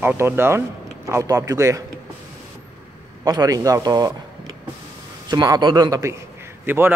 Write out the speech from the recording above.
Auto down, auto up juga ya. Oh sorry, nggak auto, cuma auto down tapi. Di bawah ada.